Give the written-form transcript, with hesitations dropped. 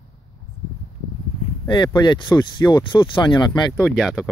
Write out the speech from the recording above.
Épp, hogy egy jót szusszanjanak meg, tudjátok.